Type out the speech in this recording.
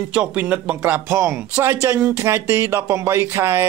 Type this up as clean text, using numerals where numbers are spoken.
ចុះពិនិត្យបង្ក្រាបផង។ ផ្សាយចេញថ្ងៃទី18ខែ